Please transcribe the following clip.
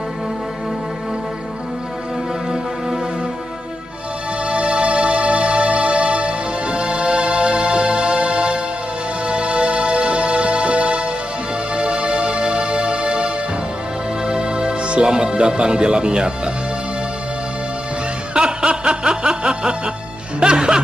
Selamat datang di alam nyata.